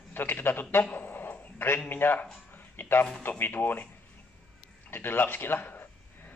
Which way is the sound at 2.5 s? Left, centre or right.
Left.